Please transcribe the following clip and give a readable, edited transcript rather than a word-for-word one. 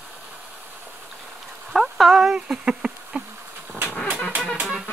Hi.